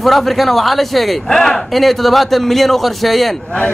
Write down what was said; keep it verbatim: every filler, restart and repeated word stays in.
Afrikana waxaa la sheegay inay toddobaatan milyan u qorsheeyeen.